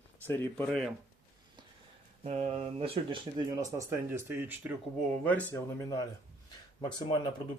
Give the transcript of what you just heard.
Серії ПРМ. На сьогоднішній день у нас на стенді стоїть 4-кубова версія в номіналі. Максимальна продуктивність.